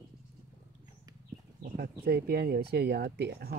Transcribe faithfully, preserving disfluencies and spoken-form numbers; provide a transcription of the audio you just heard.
我看这边有些芽点哈。